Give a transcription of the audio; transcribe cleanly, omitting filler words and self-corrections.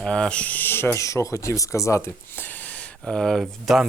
Ще що хотів сказати. Даний